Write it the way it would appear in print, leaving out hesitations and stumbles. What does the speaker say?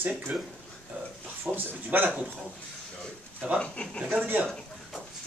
Sais que parfois vous avez du mal à comprendre. Ça va? Regardez bien.